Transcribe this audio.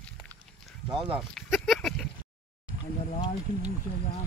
Zau zau.